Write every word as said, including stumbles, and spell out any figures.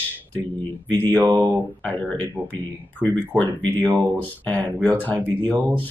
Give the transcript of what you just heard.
The video, either it will be pre-recorded videos and real-time videos.